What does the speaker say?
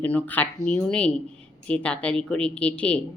কোনো খাটনিও নেই, যে তাড়াতাড়ি করে কেটে।